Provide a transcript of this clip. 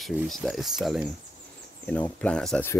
That is selling, you know, plants at